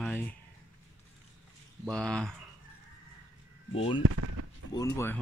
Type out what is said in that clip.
2, 3, 4, 4 vòi.